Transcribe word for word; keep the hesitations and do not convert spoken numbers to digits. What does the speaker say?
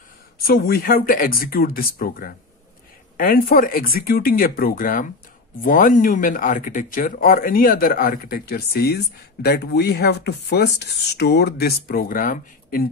So we have to execute this program. And for executing a program, von Neumann architecture or any other architecture says that we have to first store this program in.